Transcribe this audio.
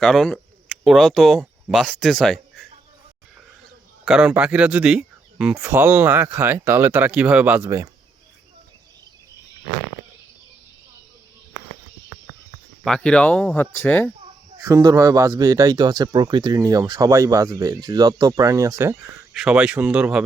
কারণ ওরাও তো বাঁচতে চায়। কারণ পাখিরা যদি ফল না খায় তাহলে তারা কিভাবে বাঁচবে? পাখিরাও হচ্ছে সুন্দরভাবে বাঁচবে, এটাই তো হচ্ছে প্রকৃতির নিয়ম। সবাই বাঁচবে, যত প্রাণী আছে সবাই সুন্দরভাবে।